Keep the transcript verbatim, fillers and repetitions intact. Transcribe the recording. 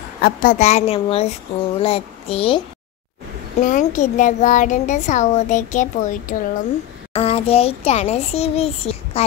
അപ്പം താ നമ്മൾ സ്കൂളെത്തി. ഞാൻ കിൻഡർ ഗാർഡന്റെ സഹോദയക്കേ പോയിട്ടുള്ളൂ. ആദ്യമായിട്ടാണ് C B C.